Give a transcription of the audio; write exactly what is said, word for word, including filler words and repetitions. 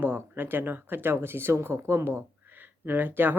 บอกนะจ๊ะเนาะเขาเจ้าก็สิส่งข้อความบอกนะจ๊ะ